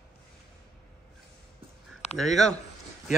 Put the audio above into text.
There you go.